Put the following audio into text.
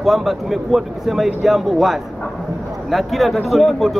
Kwamba tumekuwa tukisema hili jambo wazi na kila tatizo lilipo.